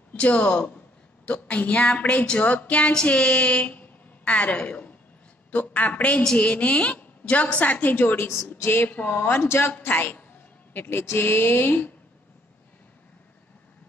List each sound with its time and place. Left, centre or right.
0.1 s a woman's voice: centre; by 9.8 s left
9.8 s a woman's voice: left